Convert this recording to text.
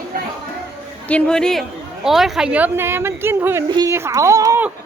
กินพื้นที่ โอ้ยขยับแน่มันกินพื้นที่เขา